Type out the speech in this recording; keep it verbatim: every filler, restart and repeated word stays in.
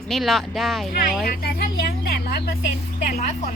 นี่เลาะได้ ใช่ ร้อย ค่ะแต่ถ้าเลี้ยงแดดร้อยเปอร์เซ็นต์แดดร้อยฝน